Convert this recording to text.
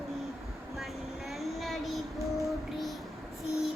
மன்னன் அடி போற்றி.